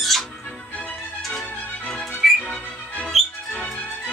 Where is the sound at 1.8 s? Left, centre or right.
Centre.